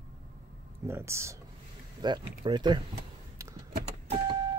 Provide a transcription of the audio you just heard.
And that's that right there.